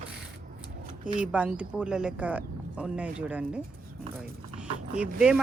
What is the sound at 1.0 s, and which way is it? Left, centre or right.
Speech, centre.